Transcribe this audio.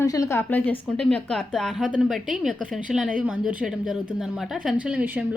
పెన్షన్లకు అప్లై చేసుకుంటే మీ యొక్క అర్హతను బట్టి మీ యొక్క పెన్షన్ అనేది మంజూరు చేయడం జరుగుతుందన్నమాట. పెన్షన్ల విషయంలో.